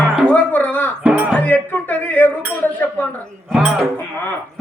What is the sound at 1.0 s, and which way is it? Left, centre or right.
Music, right.